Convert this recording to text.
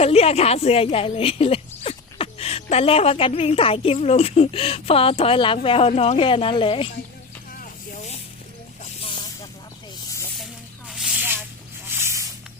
เรียกหาเสือใหญ่เลย แต่แรกว่ากันวิ่งถ่ายคลิปลุง พอถอยหลังไปเอาน้องแค่นั้นเลย เดี๋ยวลุงกลับมาจากรับเด็กเดี๋ยวไปนึ่งข้าวให้ย่ากินกัน